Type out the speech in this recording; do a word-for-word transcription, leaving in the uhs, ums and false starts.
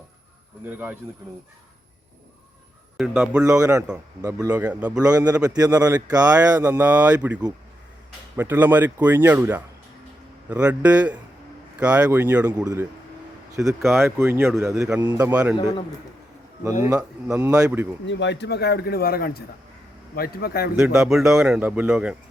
ഇങ്ങനെ കായ്ച്ചു നിൽക്കുന്നത്. ഡബിൾ ലോഗനാണ് കേട്ടോ. ഡബിൾ ലോഗൻ ഡബിൾ ലോഗൻ എന്നതിനെ പറ്റിയെന്ന് പറഞ്ഞാൽ കായ നന്നായി പിടിക്കും. മറ്റുള്ള മാതിരി കൊഴിഞ്ഞാടൂല. റെഡ് കായ കൊഴിഞ്ഞാടും കൂടുതൽ. പക്ഷെ ഇത് കായ കൊഴിഞ്ഞാടൂല. അതിൽ കണ്ടമാനുണ്ട്. നന്ന നന്നായി പിടിക്കും. ഇനി വൈറ്റുമ കായ പിടിക്കണ വേറെ കാണിച്ചു തരാം. വൈറ്റുമ കായ. ഇത് ഡബിൾ ലോഗനാണ്, ഡബിൾ ലോഗൻ.